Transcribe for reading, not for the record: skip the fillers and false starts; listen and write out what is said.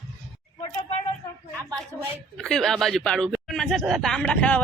Photo પાડો તો આ બાજુ પાડું. જતા હતા આમળા ખાવા.